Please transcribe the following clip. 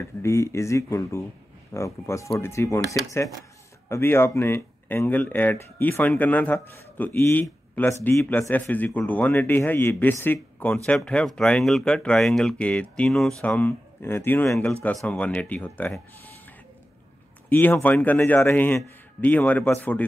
D is equal to आपके पास 43.6 है। अभी आपने angle at E find करना था, तो E plus D plus F is equal to 180 है। ये बेसिक कॉन्सेप्ट है ट्रायंगल का। ट्रायंगल के तीनों एंगल्स का सम 180 होता है। ई हम फाइंड करने जा रहे हैं, डी हमारे पास 43।